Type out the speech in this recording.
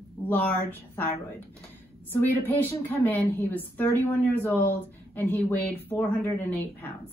Large thyroid. So we had a patient come in, he was 31 years old, and he weighed 408 pounds.